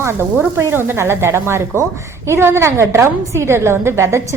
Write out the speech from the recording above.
அந்த ஒரு பயிர் வந்து நல்லா தடமாக இருக்கும். இது வந்து நாங்கள் ட்ரம் சீடரில் வந்து விதைச்சி.